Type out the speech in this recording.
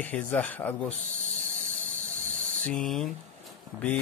ہِزا، اَتھ گوٚو سیٖن، بے۔